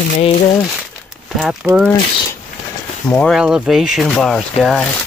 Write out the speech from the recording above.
Tomatoes, peppers, more elevation bars, guys.